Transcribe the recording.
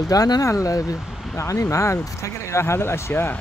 بلداننا يعني ما تفتقر إلى هذه الأشياء.